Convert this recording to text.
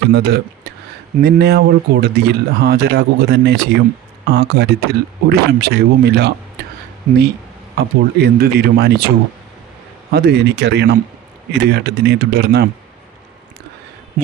ന്നത്. നിന്നെ അവൾ കോടതിയിൽ ഹാജരാക്കുക തന്നെ ചെയ്യും. ആ കാര്യത്തിൽ ഒരു സംശയവുമില്ല. നീ അപ്പോൾ എന്ത് തീരുമാനിച്ചു? അത് എനിക്കറിയണം. ഇത് കേട്ടതിനെ തുടർന്ന്.